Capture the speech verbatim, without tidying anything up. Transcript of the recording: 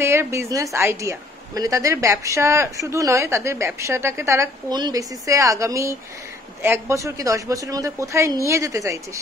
Their business idea, মানে তাদের ব্যবসা শুধু নয়, তাদের ব্যবসাটাকে তারা কোন বেসিসে আগামী এক বছর কি দশ বছরের মধ্যে কোথায় নিয়ে যেতে চাইছে।